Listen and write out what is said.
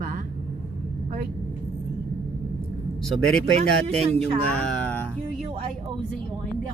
Ba? Or So verify Di ba Quezon natin yung siya? Quiozo. Hindi.